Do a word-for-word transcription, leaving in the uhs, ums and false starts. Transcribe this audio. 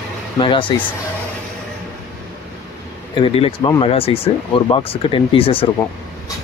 Mega size. இது deluxe bomb mega size. ஒரு பாக்ஸுக்கு டென் பீசஸ் இருக்கும்.